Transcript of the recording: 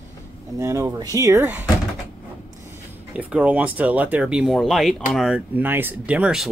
And then over here, if girl wants to let there be more light on our nice dimmer switch.